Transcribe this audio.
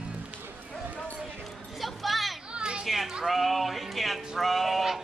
So fun. He can't throw. He can't throw.